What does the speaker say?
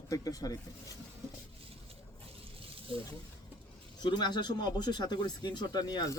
প্রত্যেকটা শাড়িতে। শোরুমে আসার সময় অবশ্যই সাথে করে স্ক্রিনশটটা নিয়ে আসবেন।